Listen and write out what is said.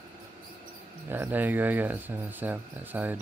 Yeah, there you go guys. So that's how you